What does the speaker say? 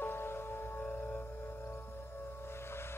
(no speech)